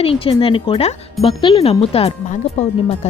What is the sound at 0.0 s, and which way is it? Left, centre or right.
Speech, centre.